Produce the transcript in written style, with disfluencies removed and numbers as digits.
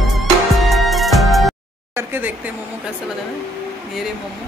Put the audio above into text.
करके देखते हैं मोमो कैसे बने हुए। मेरे मोमो।